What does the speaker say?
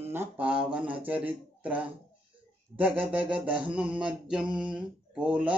పావన చరిత్ర దగదగ దహనం మద్యం పూల.